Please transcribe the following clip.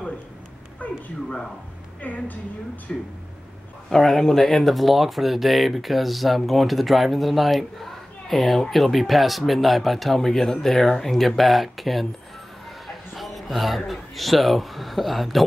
Thank you, Ralph, and to you too. All right, I'm going to end the vlog for the day because I'm going to the drive-in tonight, and it'll be past midnight by the time we get there and get back. And so don't.